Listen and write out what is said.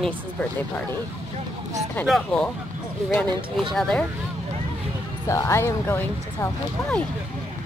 Niece's birthday party, which is kind of cool. We ran into each other. So I am going to tell her bye.